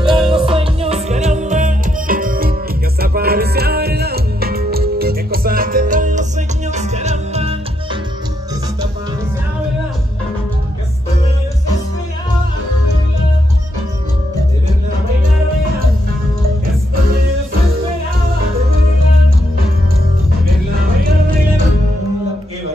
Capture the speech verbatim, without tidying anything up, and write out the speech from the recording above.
Los sueños, caramba, que hasta parecía verdad. Qué cosa tendrán los sueños, caramba, que hasta parecía verdad. Que hasta me desesperaba de verla, de verla bailar, bailar. Que hasta me desesperaba de verla, de verla bailar, bailar. La que